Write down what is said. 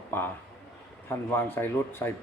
ป่า ท่านวางใส่รถใส่